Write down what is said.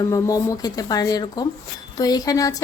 মোমো খেতে পারেন এরকম। তো এখানে আছে।